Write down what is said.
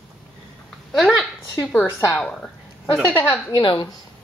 They're not super sour. I would say they have, you know,